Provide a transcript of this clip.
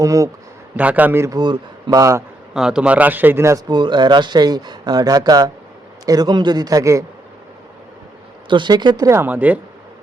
অমুক ঢাকা মিরপুর বা তোমার রাজশাহী দিনাজপুর, রাজশাহী ঢাকা, এরকম যদি থাকে, তো সেক্ষেত্রে আমাদের